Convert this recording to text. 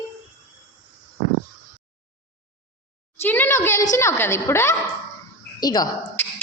చిన్ను, నువ్వు గెలిచినావు కదా ఇప్పుడు. ఇగో.